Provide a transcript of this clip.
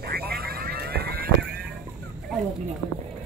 I love you, Mother.